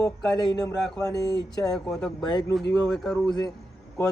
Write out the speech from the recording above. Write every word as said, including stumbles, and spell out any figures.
કાલે ઇનામ રાખવાની ઈચ્છા છે, કો તો બાઇકનું ગીવ અવે કરવું છે. કો.